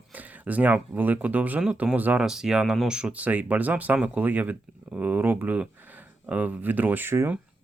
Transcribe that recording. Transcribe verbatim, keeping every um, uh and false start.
Зняв велику довжину, тому зараз я наношу цей бальзам саме коли я від, роблю, відрощую.